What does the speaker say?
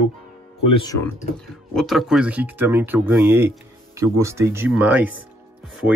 Eu coleciono. Outra coisa aqui que também que eu ganhei, que eu gostei demais, foi